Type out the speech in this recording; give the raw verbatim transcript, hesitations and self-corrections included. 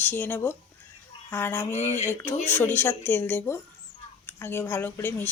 মিশিয়ে নেব। আর আমি একটু সরিষার তেল দেব, আগে ভালো করে মিশিয়ে।